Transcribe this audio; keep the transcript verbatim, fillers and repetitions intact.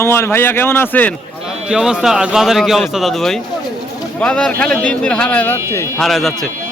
ভাইয়া কেমন আছেন? কি অবস্থা আজ বাজারে? কি অবস্থা দাদু ভাই? বাজার খালি দিন দিন হারায় যাচ্ছে। হারায় যাচ্ছে।